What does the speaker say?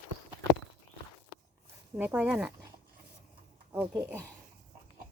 ไม่ค่อยถนัด โอเค